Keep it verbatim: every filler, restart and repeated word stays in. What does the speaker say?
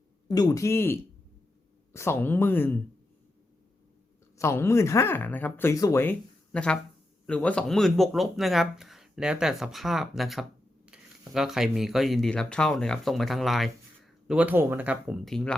อยู่ที่ สองหมื่น สองหมื่นห้านะครับ สวยๆนะครับ หรือว่า สองหมื่นบวกลบนะครับ แล้วแต่สภาพนะครับ แล้วก็ใครมีก็ยินดีรับเช่านะครับ ส่งมาทางไลน์ หรือว่าโทรมานะครับ ผมทิ้งไลน์